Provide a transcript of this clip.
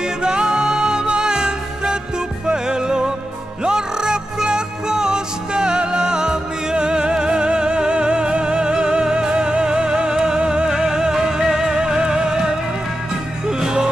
Olvidaba entre tu pelo los reflejos de la miel.